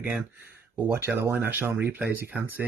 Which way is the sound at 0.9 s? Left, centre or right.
Right.